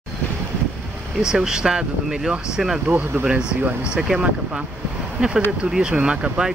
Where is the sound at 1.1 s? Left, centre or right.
Centre.